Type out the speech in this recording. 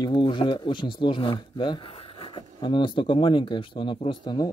Его уже очень сложно, да? Оно настолько маленькое, что оно просто, ну,